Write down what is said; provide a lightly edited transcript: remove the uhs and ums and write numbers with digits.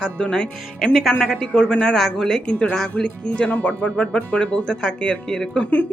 সাধ্য নাই। এমনি কান্নাকাটি করবে না রাগ হলে, কিন্তু রাগ হলে কি যেন বটবট বটবট করে বলতে থাকে আর কি, এরকম।